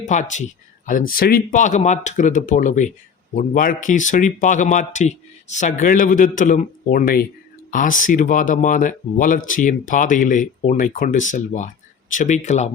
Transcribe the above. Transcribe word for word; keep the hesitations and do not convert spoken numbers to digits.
பாய்ச்சி அதன் செழிப்பாக மாற்றுகிறது போலவே உன் வாழ்க்கையை செழிப்பாக மாற்றி சகல விதத்திலும் உன்னை ஆசீர்வாதமான வளர்ச்சியின் பாதையிலே உன்னை கொண்டு செல்வார். செபிக்கலாம்.